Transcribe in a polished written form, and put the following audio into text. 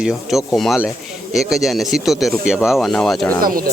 ચોખ્ખો માલ હે. 1077 રૂપિયા ભાવ આ નવા ચણાનો.